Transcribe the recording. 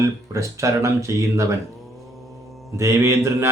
പുരശ്ചരണം ചെയ്യുന്നവൻ, ദേവേന്ദ്രനാൽ.